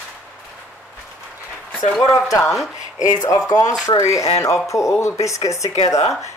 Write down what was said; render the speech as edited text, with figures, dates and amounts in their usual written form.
So what I've done is I've gone through and I've put all the biscuits together.